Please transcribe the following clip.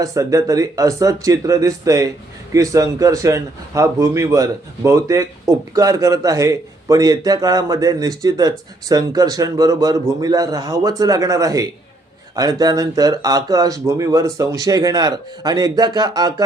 सध्या तरी असंच चित्र दिसतंय की संकर्षण हा भूमीवर बहुतेक उपकार करत आहे, पण येत्या काळामध्ये निश्चितच संकर्षण बरोबर भूमीला राहावंच लागणार आहे आणि त्यानंतर आकाश भूमीवर संशय घेणार आणि एकदा का आकाश.